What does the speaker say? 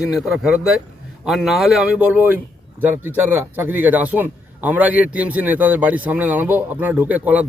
নেতারা ফেরত দেয়। আর না হলে আমি বলবো ওই যারা টিচাররা চাকরি গেছে, আসুন আমরা গিয়ে টিএমসি নেতাদের বাড়ির সামনে দাঁড়াবো, আপনারা ঢুকে কলা।